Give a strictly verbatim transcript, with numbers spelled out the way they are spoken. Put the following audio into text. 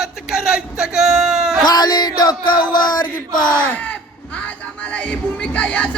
करायचं का? खाली डोकं वर पाय. आज आम्हाला ही भूमिका या.